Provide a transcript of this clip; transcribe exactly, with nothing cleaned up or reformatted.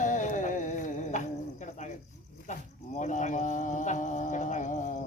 মন আমার।